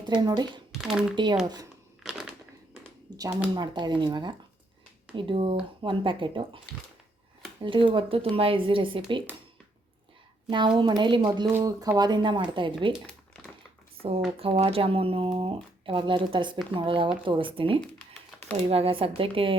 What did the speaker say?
ಸ್ನೇಹಿತರೆ ನೋಡಿ, MT ಅವ್ರು ಜಾಮೂನ್ ಮಾಡ್ತಾಯಿದ್ದೀನಿ ಇವಾಗ. ಇದು ಒಂದು ಪ್ಯಾಕೆಟು. ಎಲ್ರಿಗೂ ಗೊತ್ತು, ತುಂಬ ಈಸಿ ರೆಸಿಪಿ. ನಾವು ಮನೇಲಿ ಮೊದಲು ಖವಾದಿಂದ ಮಾಡ್ತಾಯಿದ್ವಿ. ಸೊ ಖವಾ ಜಾಮೂನು ಯಾವಾಗಲಾದ್ರೂ ತರಿಸ್ಬಿಟ್ಟು ಮಾಡೋದಾವಾಗ ತೋರಿಸ್ತೀನಿ. ಸೊ ಇವಾಗ ಸದ್ಯಕ್ಕೆ.